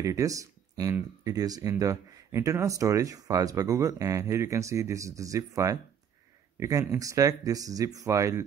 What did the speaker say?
It is, and it is in the internal storage files by Google, and here you can see this is the zip file. You can extract this zip file.